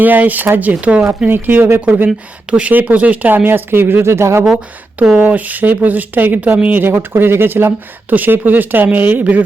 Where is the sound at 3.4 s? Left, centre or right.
Right.